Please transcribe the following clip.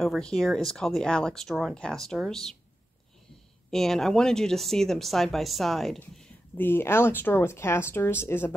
Over here is called the Alex drawer on casters. And I wanted you to see them side by side. The Alex drawer with casters is about